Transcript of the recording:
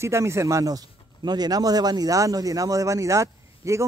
Cita, mis hermanos, nos llenamos de vanidad, nos llenamos de vanidad. Llega